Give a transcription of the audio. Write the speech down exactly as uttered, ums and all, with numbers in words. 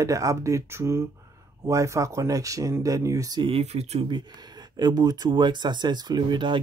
The update through Wi-Fi connection, then you see if it will be able to work successfully without.